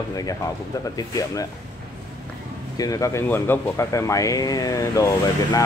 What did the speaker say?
Người Nhật họ cũng rất là tiết kiệm đấy. Trên các cái nguồn gốc của các cái máy đồ về Việt Nam.